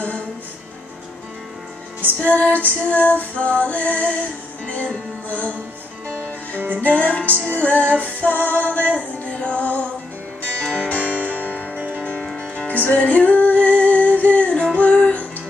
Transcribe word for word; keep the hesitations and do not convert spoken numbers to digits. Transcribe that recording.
It's better to have fallen in love than never to have fallen at all. 'Cause when you live in a world.